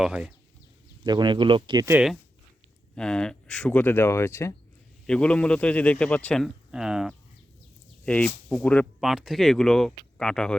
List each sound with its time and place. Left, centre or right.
0.0 s a man's voice: centre
1.0 s a man's voice: centre